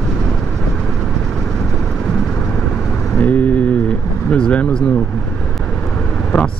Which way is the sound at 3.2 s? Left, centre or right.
Left.